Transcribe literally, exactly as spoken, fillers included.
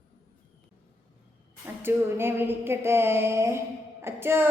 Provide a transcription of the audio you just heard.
അച്ചുവിനെ വിളിക്കട്ടെ. അച്ചു.